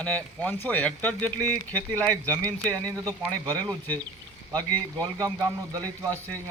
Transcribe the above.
અને 500 હેક્ટર જેટલી ખેતીલાયક જમીન છે એની અંદર તો પાણી ભરેલું જ છે. બાકી ગોલગામ ગામનું દલિતવાસ છે, અહીંયા.